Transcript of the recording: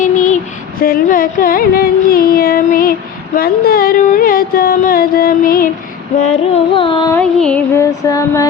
நீ செல்வ களஞ்சியமே வந்தருள தாமதமேன் வருவாய் இது சம.